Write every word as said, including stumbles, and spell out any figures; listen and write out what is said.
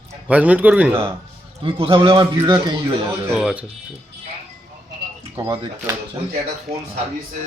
Voice mute করবি না? না, তুমি কোথাও বলে আমার ভিডিওটা কেই হয়ে যাবে। ও আচ্ছা আচ্ছা। কভার দেখতে পাচ্ছেন। বলছি একটা ফোন সার্ভিসে।